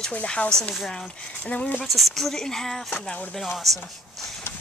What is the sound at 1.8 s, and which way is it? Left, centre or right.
Speech, centre.